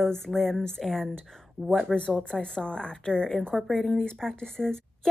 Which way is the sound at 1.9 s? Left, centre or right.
Left.